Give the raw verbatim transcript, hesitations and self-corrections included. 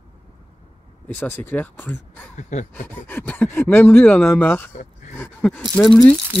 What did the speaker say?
Et ça, c'est clair, plus. Même lui, il en a marre. Même lui,